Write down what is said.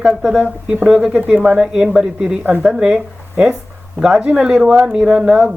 ಆಗ್ತದ. ಈ ಪ್ರಯೋಗಕ್ಕೆ ತೀರ್ಮಾನ ಏನು ಬರಿತೀರಿ ಅಂತಂದ್ರೆ, ಎಸ್, ಗಾಜಿನಲ್ಲಿರುವ ನೀರನ್ನು.